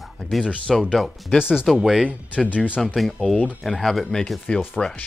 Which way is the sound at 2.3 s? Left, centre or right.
Left.